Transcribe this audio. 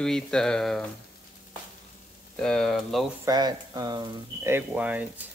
To eat the low-fat egg whites.